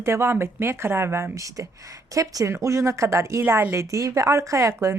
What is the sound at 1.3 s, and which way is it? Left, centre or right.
Speech, right.